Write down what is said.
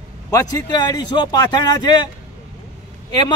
200 250 પાથરણા છે. એમાં.